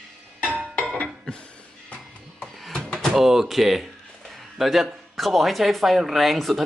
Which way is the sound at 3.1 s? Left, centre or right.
Centre.